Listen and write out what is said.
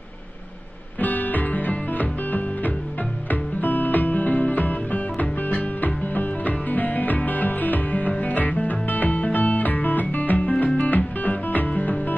(no speech)